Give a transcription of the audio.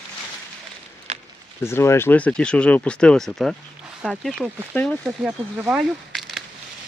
Ти зриваєш листя, ті, що вже опустилися, так? Та, ті, що опустилися, я позриваю.